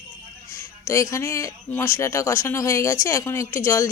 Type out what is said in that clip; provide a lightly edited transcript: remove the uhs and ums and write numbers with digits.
তো এখানে মশলাটা কষানো হয়ে গেছে, এখন একটু জল।